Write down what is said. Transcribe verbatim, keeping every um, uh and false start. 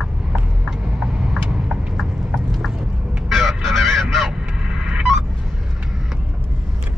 Jā, te neviena nav.